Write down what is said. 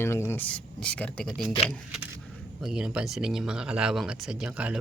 Yung naging diskarte ko din dyan. Huwag yun ang pansinin yung mga kalawang at sadyang.